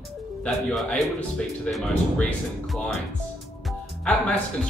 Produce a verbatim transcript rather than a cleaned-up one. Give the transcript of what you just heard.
That you are able to speak to their most recent clients. At Mass Construction,